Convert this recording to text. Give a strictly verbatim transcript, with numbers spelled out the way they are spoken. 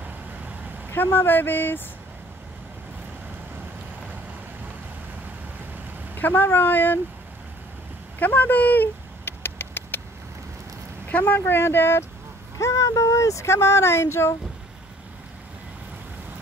Come on, babies. Come on, Ryan. Come on, Bee. Come on, Granddad. Come on, boys. Come on, Angel.